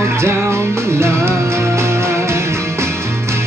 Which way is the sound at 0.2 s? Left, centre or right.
Right.